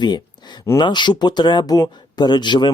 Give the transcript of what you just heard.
Нашу потребу перед живим.